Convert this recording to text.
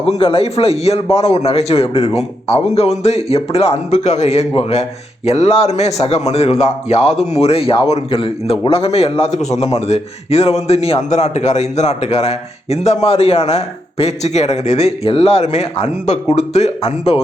அவங்க லைஃப்பில் இயல்பான ஒரு நகைச்சுவை எப்படி இருக்கும், அவங்க வந்து எப்படிலாம் அன்புக்காக இயங்குவாங்க. எல்லாருமே சக மனிதர்கள் தான். யாதும் ஊரே யாவரும் கேளீர். இந்த உலகமே எல்லாத்துக்கும் சொந்தமானது. இதில் வந்து நீ அந்த நாட்டுக்காரன் இந்த நாட்டுக்காரன் இந்த மாதிரியான பேச்சுக்கே இடம் கிடையாது. எல்லாருமே அன்பை கொடுத்து அன்பை.